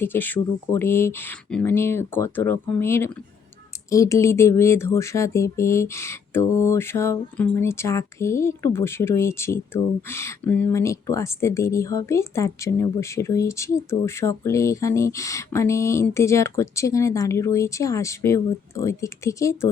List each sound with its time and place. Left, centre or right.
0.0 s speech: centre